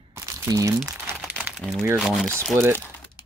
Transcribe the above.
theme, and we are going to split it.